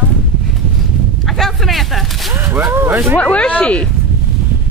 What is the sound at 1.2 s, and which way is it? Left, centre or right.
Speech, centre.